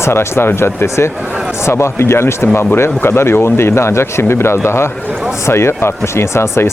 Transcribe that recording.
Saraçlar Caddesi. Sabah bir gelmiştim ben buraya. Bu kadar yoğun değildi ancak şimdi biraz daha sayı artmış. İnsan sayısı.